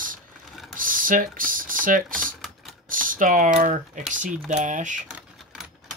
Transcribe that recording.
6 6 star Exceed Dash.